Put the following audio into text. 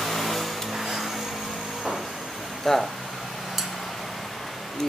Mantap.